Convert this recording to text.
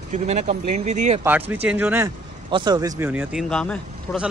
क्योंकि मैंने कंप्लेंट भी दी है, पार्ट्स भी चेंज होने हैं और सर्विस भी होनी है, 3 काम है। थोड़ा सा।